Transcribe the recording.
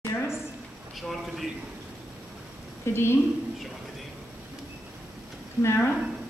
Harris? Sean Kadim. Kadeem? Sean Kadim. Kamara?